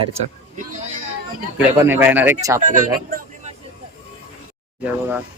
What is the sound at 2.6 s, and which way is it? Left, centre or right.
Speech, right.